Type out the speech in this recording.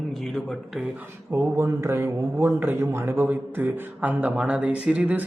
ஈடுபட்டு ஒவ்வொன்றையும் அனுபவித்து அந்த மனதை சிறிது.